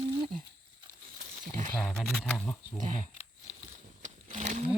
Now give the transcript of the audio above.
คุ้มค่าการเดินทางเนาะสูงแฮะ